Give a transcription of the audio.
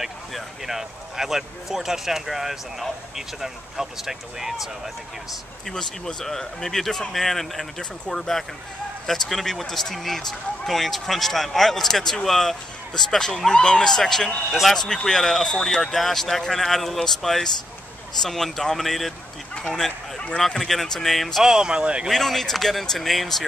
Like, you know, I led 4 touchdown drives, and each of them helped us take the lead. So I think he was maybe a different man and a different quarterback, and that's going to be what this team needs going into crunch time. All right, let's get to the special new bonus section. Last week we had a 40-yard dash. That kind of added a little spice. Someone dominated the opponent. We're not going to get into names. Oh, my leg. We don't need to get into names here.